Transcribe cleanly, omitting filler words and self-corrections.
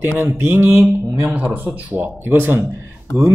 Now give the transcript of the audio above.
이때는 being이 동명사로서 주어. 이것은.